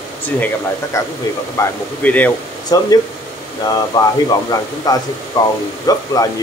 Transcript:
Xin hẹn gặp lại tất cả quý vị và các bạn một cái video sớm nhất, và hy vọng rằng chúng ta sẽ còn rất là nhiều.